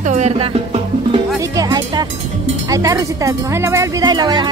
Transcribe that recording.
¿Verdad? Así que ahí está Rosita, no se la voy a olvidar y la voy a dejar.